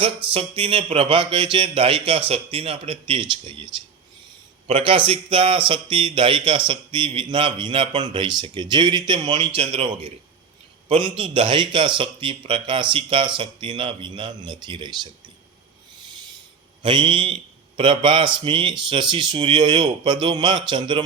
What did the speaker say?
શક્તિને પ્રભા કહે છે, દાયિકા શક્તિને આપણે તેજ કહીએ છીએ. પ્રકાશિકતા શક્તિ દાયિકા શક્તિના વિના પણ રહી શકે, જેવી રીતે મણિચંદ્ર વગેરે, પરંતુ દાહિકા શક્તિ પ્રકાશિકા શક્તિના વિના નથી રહી શકતી. અહીં પ્રભાસ્મિ શશી સૂર્યયો પદોમાં ચંદ્ર.